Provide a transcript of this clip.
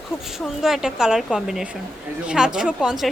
খুব সুন্দর একটা কালার কম্বিনেশন, 750।